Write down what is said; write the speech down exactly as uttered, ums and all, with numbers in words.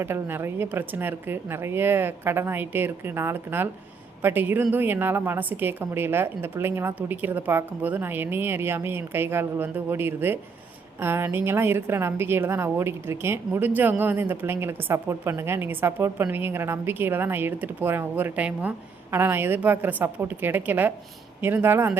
Hospital நிறைய பிரச்சனை இருக்குது, நிறைய கடன் ஆகிட்டே இருக்குது நாளுக்கு நாள். பட் இருந்தும் என்னால் மனசு கேட்க முடியல. இந்த பிள்ளைங்கள்லாம் துடிக்கிறத பார்க்கும்போது நான் என்னையே அறியாமல் என் கை கால்கள் வந்து ஓடிடுது. நீங்கள்லாம் இருக்கிற நம்பிக்கையில் தான் நான் ஓடிக்கிட்டு இருக்கேன். முடிஞ்சவங்க வந்து இந்த பிள்ளைங்களுக்கு சப்போர்ட் பண்ணுங்கள். நீங்கள் சப்போர்ட் பண்ணுவீங்கிற நம்பிக்கையில் தான் நான் எடுத்துகிட்டு போகிறேன் ஒவ்வொரு டைமும். ஆனால் நான் எதிர்பார்க்குற சப்போர்ட் கிடைக்கல. இருந்தாலும் அந்த.